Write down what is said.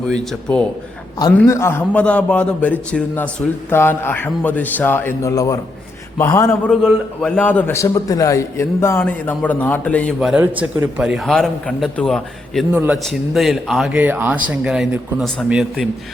സംഭവിച്ചപ്പോൾ അന്ന് അഹമ്മദാബാദ് ഭരിച്ചിരുന്ന സുൽത്താൻ അഹമ്മദ് ഷാ എന്നുള്ളവർ മഹാനവറുകൾ വല്ലാതെ വിഷമത്തിലായി. എന്താണ് നമ്മുടെ നാട്ടിലെ ഈ വരൾച്ചക്കൊരു പരിഹാരം കണ്ടെത്തുക എന്നുള്ള ചിന്തയിൽ ആകെ ആശങ്കനായി നിൽക്കുന്ന സമയത്ത്